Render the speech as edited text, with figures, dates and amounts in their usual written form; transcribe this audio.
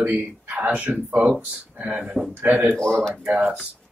Passion folks and embedded oil and gas.